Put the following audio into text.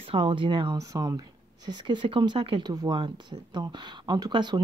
Extraordinaire ensemble. C'est comme ça qu'elle te voit. En tout cas, son